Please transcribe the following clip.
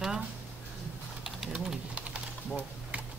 1029 뭐.